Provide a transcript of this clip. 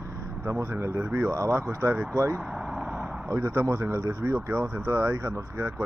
Estamos en el desvío, abajo está Recuay. Ahorita estamos en el desvío que vamos a entrar a Aija, nos queda